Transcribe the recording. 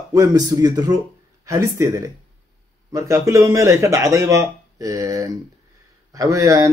Waa mas-uuliyad darro halisteeda leh. Marka kullaba meel ay ka dhacdayba waxa weeyaan.